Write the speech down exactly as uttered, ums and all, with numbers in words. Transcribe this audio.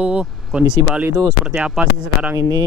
Kondisi Bali itu seperti apa sih sekarang ini.